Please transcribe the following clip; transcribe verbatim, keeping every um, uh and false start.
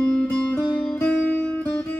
(no speech)